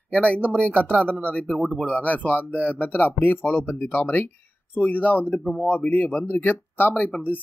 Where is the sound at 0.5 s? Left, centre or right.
Left.